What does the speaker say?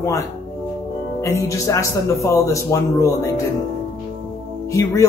Want. And he just asked them to follow this one rule, and they didn't. He realized